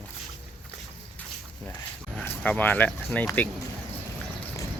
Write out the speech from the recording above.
นะเข้ามาแล้วในตึก